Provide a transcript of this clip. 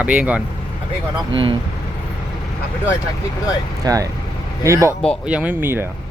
ขับเองก่อน ขับเองก่อนเนาะ อืม ขับไปด้วยถ่ายคลิปไปด้วย ใช่ นี่เบาะยังไม่มีเลยเหรอ?